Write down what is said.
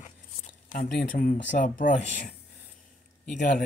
I'm thinking to myself, bro, you gotta